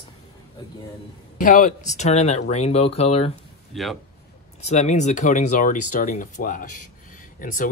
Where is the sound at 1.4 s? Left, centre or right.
Left.